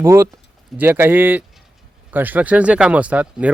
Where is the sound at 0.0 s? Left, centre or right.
Centre.